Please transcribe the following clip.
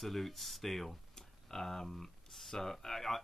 Absolute steal. So I,